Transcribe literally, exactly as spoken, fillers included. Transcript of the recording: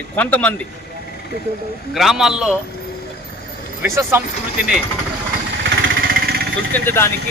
కొంతమంది గ్రామాల్లో విష సంస్కృతిని సృష్టించడానికి.